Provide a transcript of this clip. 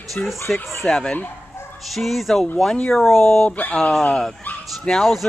267. She's a 1-year-old Schnauzer.